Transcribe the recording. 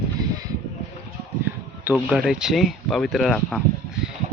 तोफगाड्याचे पावित्र्य राखा.